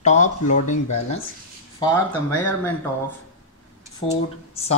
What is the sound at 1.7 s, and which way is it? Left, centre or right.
Speech, centre.